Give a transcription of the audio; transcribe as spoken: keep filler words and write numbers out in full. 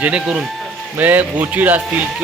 जेणेकरून म्हणजे गोचीड असतील.